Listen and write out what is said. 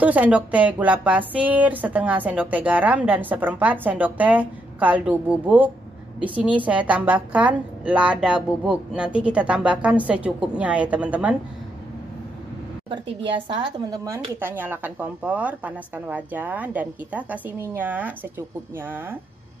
Sendok teh gula pasir, setengah sendok teh garam, dan seperempat sendok teh kaldu bubuk. Di sini saya tambahkan lada bubuk. Nanti kita tambahkan secukupnya ya teman-teman. Seperti biasa teman-teman, kita nyalakan kompor, panaskan wajan, dan kita kasih minyak secukupnya.